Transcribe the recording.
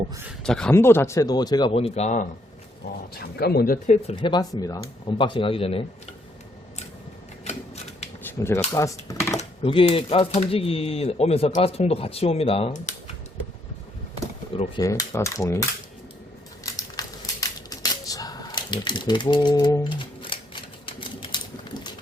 자, 감도 자체도 제가 보니까 잠깐 먼저 테스트를 해봤습니다. 언박싱 하기 전에. 지금 제가 여기 가스 탐지기 오면서 가스통도 같이 옵니다. 이렇게 가스통이. 자, 이렇게 되고.